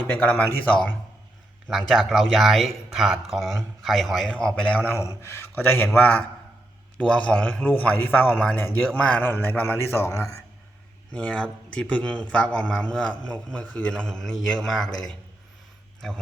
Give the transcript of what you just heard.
เป็นกระมังที่สอง หลังจากเราย้ายถาดของไข่หอยออกไปแล้วนะผมก็จะเห็นว่า ตัวของลูกหอยที่ฟักออกมาเนี่ยเยอะมากนะผมในกระมังที่สองอะ นี่ครับที่เพิ่งฟักออกมาเมื่อคืนนะผมนี่เยอะมากเลย นะผม